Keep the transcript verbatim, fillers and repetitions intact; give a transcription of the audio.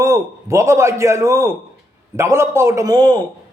భోగభాగ్యాలు డెవలప్ అవటము.